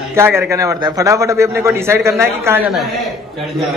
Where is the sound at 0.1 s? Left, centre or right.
Centre.